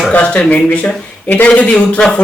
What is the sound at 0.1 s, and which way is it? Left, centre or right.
Speech, left.